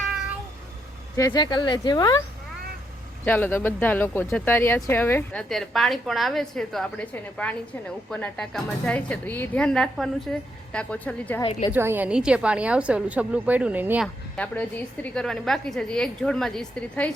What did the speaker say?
જે જે કર લેજે હો. ચાલો, તો બધા લોકો જતા રહ્યા છે. હવે અત્યારે પાણી પણ આવે છે, તો આપણે છે ને પાણી છે ને ઉપરના ટાંકામાં જાય છે, તો એ ધ્યાન રાખવાનું છે. ટાંકો છલી જાય એટલે જો અહીંયા નીચે પાણી આવશે, ઓલું છબલું પડ્યું ને ત્યાં. આપણે હજી ઇસ્ત્રી કરવાની બાકી છે, હજી એક જોડમાં જ ઇસ્ત્રી થઈ.